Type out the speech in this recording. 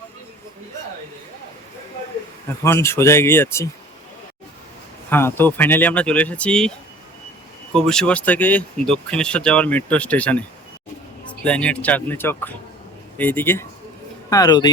এখন সোজা এগিয়ে যাচ্ছি। হ্যাঁ, তো ফাইনালি আমরা চলে এসেছি কবি সুভাষ থেকে দক্ষিণেশ্বর যাওয়ার মেট্রো স্টেশনে। এসপ্ল্যানেড চাঁদনি চক এইদিকে, আর ওদিকে।